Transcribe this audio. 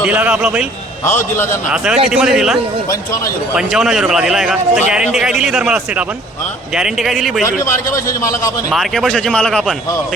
दिला का आपला बैल? हो, दिला त्यांना. असं का? कितीमध्ये दिला? 55,000 रुपये. 55,000 रुपयाला दिलाय का? तर गॅरंटी काय दिली तर मला सेट आपण? हा? गॅरंटी काय दिली बैल? मार्के पैशाचे मालक आपण आहे. मार्के पैशाचे मालक आपण. हो. तर.